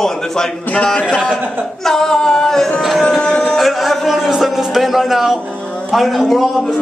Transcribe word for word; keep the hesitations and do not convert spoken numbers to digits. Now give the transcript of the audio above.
It's like nine, nine, nine. And everyone who's in this band right now, I, we're all in this.